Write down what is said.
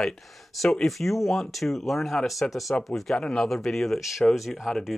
So if you want to learn how to set this up, we've got another video that shows you how to do